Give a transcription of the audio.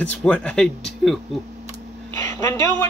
It's what I do. Then do what